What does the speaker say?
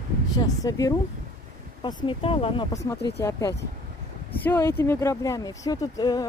Сейчас соберу, посметала, но посмотрите опять. Все этими граблями, все тут.